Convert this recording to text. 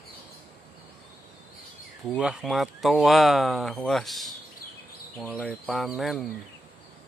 Buah matoa, was mulai panen.